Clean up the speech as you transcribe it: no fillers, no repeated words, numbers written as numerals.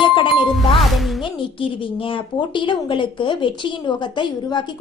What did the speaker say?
கடன் இருந்தா அதை நீங்க நீக்கிடுவீங்க. போட்டியில உங்களுக்கு வெற்றியின் யோகத்தை உருவாக்கி.